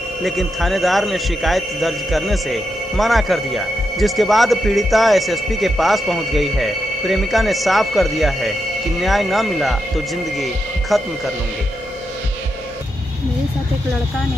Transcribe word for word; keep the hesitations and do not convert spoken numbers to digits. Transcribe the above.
लेकिन थानेदार ने शिकायत दर्ज करने से मना कर दिया, जिसके बाद पीड़िता एसएसपी के पास पहुंच गई है। प्रेमिका ने साफ कर दिया है कि न्याय न मिला तो जिंदगी खत्म कर लूंगी। मेरे साथ एक लड़का ने।